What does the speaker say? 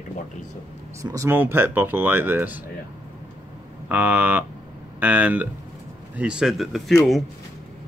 Bottle, so. Small pet bottle like this. Yeah. And he said that the fuel